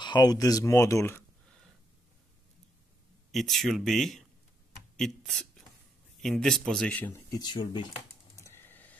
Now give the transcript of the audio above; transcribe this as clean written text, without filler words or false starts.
How this module it should be. It in this position it should be.